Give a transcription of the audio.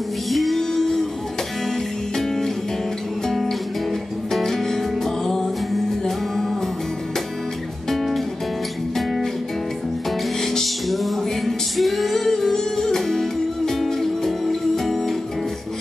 You all along, showing truth.